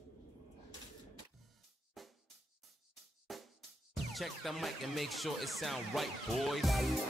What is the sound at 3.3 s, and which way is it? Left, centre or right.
Music, centre.